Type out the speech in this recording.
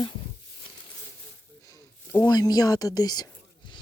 Ой, м'ята десь.